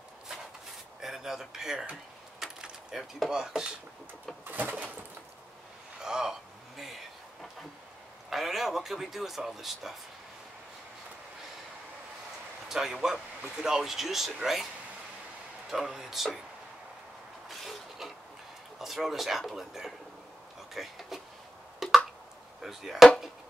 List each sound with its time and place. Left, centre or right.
1.0 s a sound: centre
2.4 s mechanisms: centre
3.3 s speech: centre
4.5 s bird: right
6.0 s speech: centre
8.3 s speech: centre
12.6 s speech: centre
15.7 s speech: centre
17.5 s a sound: centre
18.8 s speech: centre
21.8 s tick: centre
22.6 s speech: centre